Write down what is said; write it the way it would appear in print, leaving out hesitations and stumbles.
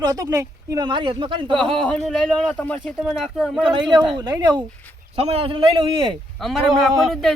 હતું કે નહીં, એ મેં મારી હાથમાં કરીને તો હો હોનું લઈ લો, તમારે ખેતરમાં નાખતો. તો લઈ લેવું, લઈ લેવું, સમય આવશે એટલે લઈ લેવું એ. અમારે નાખવાનું જ નહીં.